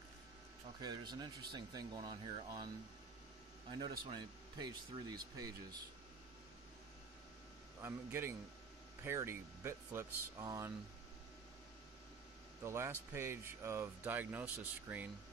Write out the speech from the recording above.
Okay, there's an interesting thing going on here. I noticed when I page through these pages, I'm getting parity bit flips on the last page of diagnosis screen.